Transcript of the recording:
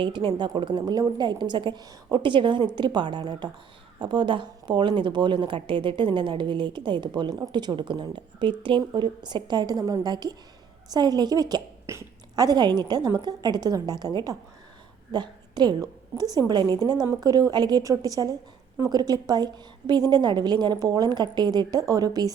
റേറ്റിന് എന്താ കൊടുക്കുന്നത്? മുല്ലമുട്ടിന്റെ ഐറ്റംസൊക്കെ ഒട്ടിച്ചെടുക്കാൻ ഇത്തിരി പാടാണ് കേട്ടോ. അപ്പോൾ ഇതാ പോളൻ ഇതുപോലെ ഒന്ന് കട്ട് ചെയ്തിട്ട് ഇതിന്റെ നടുവിലേക്ക് ഇതാ ഇതുപോലെ ഒന്ന് ഒട്ടിച്ചു കൊടുക്കുന്നുണ്ട്. അപ്പോൾ ഇത്രയും ഒരു സെറ്റായിട്ട് നമ്മൾ ഉണ്ടാക്കി സൈഡിലേക്ക് വെക്കാം. അത് കഴിഞ്ഞിട്ട് നമുക്ക് അടുത്തതുണ്ടാക്കാം കേട്ടോ. ഇതാ ഇത്രയേ ഉള്ളൂ. ഇത് സിമ്പിൾ തന്നെ. ഇതിനെ നമുക്കൊരു അലിഗേറ്റർ ഒട്ടിച്ചാൽ നമുക്കൊരു ക്ലിപ്പായി. അപ്പോൾ ഇതിന്റെ നടുവിൽ ഞാൻ പോളൻ കട്ട് ചെയ്തിട്ട് ഓരോ പീസ്.